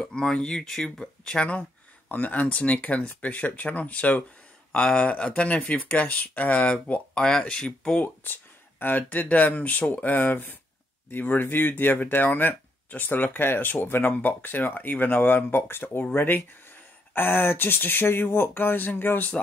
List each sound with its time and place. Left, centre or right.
0.0 s speech: centre
1.6 s speech: left; by 8.0 s centre
8.0 s speech: left